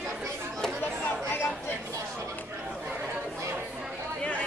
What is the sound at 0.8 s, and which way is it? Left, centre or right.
Chatter, left.